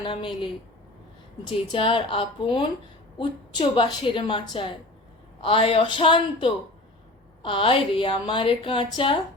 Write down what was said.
মেলে, যে যার আপন উচ্চ বাঁশের মাচায়। আয় অশান্ত, আয় রে আমার কাঁচা।